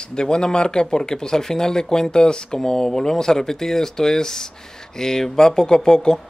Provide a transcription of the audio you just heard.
De buena marca, porque pues al final de cuentas, como volvemos a repetir, esto es va poco a poco.